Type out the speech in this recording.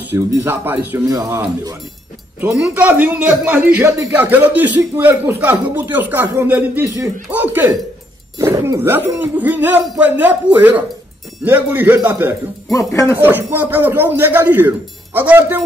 Desapareceu, meu amigo. Só nunca vi um nego mais ligeiro do que aquele. Eu desci com ele com os cachorros, botei os cachorros nele e disse, o quê? E conversa, não vi nem a poeira. Nego ligeiro da peste. Com a perna só. Oxe, com a perna só, o nego é ligeiro. Agora tem um.